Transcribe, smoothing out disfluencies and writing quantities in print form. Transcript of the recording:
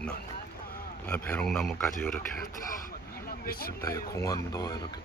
배롱나무까지 이렇게 다 있습니다. 이 공원도 이렇게.